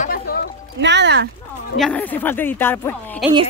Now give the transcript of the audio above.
Nada. Ya no le hace falta editar, pues. En